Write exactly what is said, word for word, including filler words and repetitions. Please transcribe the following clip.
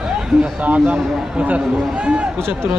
দাম পঁচাত্তর। পঁচাত্তর।